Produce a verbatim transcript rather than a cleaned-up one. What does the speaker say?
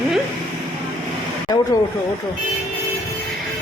হুম, ওঠো ওঠো ওঠো।